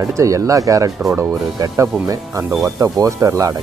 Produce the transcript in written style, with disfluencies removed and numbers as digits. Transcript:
நடித்த எல்லா கேரக்டரோட ஒரு கெட்டப்புமே அந்த ஒத்த போஸ்டரில் அடங்கி.